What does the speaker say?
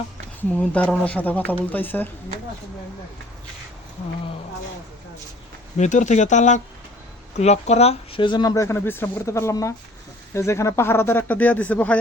দারোয়ানের সাথে কথা বলতেছে। ভেতর থেকে তালা লক করা, সেই জন্য আমরা এখানে বিশ্রাম করতে পারলাম না। এই যে এখানে পাহারাদার একটা দেয়া দিছে বহায়।